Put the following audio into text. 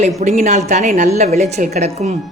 பிடுங்கினால் தானே நல்ல விளைச்சல் கிடக்கும்.